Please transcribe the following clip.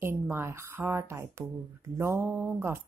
In my heart I bore long after.